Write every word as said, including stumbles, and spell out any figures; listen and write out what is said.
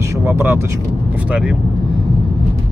Еще в обраточку повторим.